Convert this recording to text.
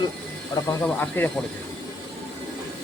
ওরকম সব আটকে পড়েছে।